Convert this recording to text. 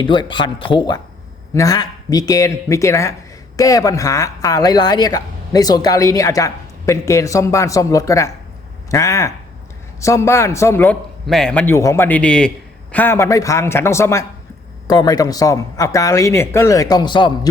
ด้วยพันธุอ่ะ นะฮะมีเกณฑ์นะฮะแก้ปัญหาอะไรร้ายๆเนี่ยในส่วนกาลีนี่อาจจะเป็นเกณฑ์ซ่อมบ้านซ่อมรถก็ได้ ซ่อมบ้านซ่อมรถแม่มันอยู่ของมันดีๆถ้ามันไม่พังฉันต้องซ่อมไหม ก็ไม่ต้องซ่อมเอากาลีเนี่ยก็เลยต้องซ่อม